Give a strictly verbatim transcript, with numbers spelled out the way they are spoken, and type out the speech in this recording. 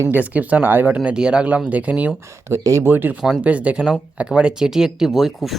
Description I বাটনে দিয়ে রাখলাম, দেখে নিও। তো এই বইটির ফ্রন্ট পেজ দেখে নাও, একেবারে চেটি একটি বই, খুব।